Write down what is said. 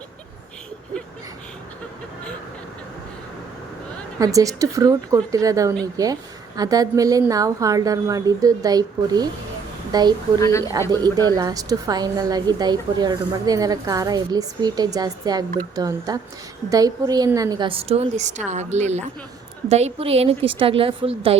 ಅದು just fruit ಕೊಟ್ಟಿರೋದು ಅವನಿಗೆ. ಅದಾದಮೇಲೆ ನಾವು ಆರ್ಡರ್ ಮಾಡಿದ್ದು ದೈಪುರಿ. ದೈಪುರಿ ಅದೇ ಇದೆ ಲಾಸ್ಟು ಫೈನಲ್ ಆಗಿ ದೈಪುರಿ ಆರ್ಡರ್ ಮಾಡಿದೆ. ಏನಾರ ಖಾರ ಇರಲಿ, ಸ್ವೀಟೇ ಜಾಸ್ತಿ ಆಗಿಬಿಡ್ತು ಅಂತ. ದೈಪುರಿ ಏನು ನನಗೆ ಅಷ್ಟೊಂದು ಇಷ್ಟ ಆಗಲಿಲ್ಲ. ದೈಪುರಿ ಏನಕ್ಕೆ ಇಷ್ಟ ಆಗಲಿಲ್ಲ, ಫುಲ್.